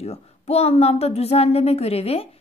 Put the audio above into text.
Bu anlamda düzenleme görevi.